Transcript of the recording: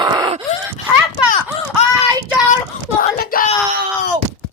Peppa, I don't want to go!